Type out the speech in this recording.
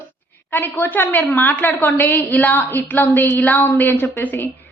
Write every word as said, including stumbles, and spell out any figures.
కానీ కూర్చొని మీరు మాట్లాడుకోండి, ఇలా ఇట్లా ఉంది, ఇలా ఉంది అని చెప్పేసి.